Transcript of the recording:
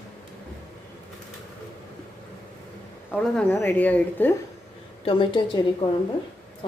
அவ்வளோதாங்க, ரெடியாக எடுத்து டொமேட்டோ செரி குழம்பு.